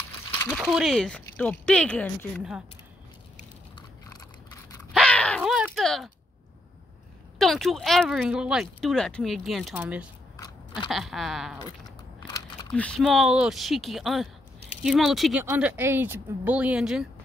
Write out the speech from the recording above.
Look who it is. The big engine, huh? Ah, what the? Don't you ever in your life do that to me again, Thomas. You small little cheeky underage bully engine.